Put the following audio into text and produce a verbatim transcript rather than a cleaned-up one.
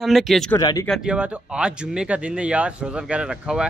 हमने केज को रेडी कर दिया हुआ है। तो आज जुम्मे का दिन है यार, रोज़ा वगैरह रखा हुआ है।